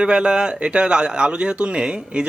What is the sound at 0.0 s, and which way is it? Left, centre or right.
Speech, right.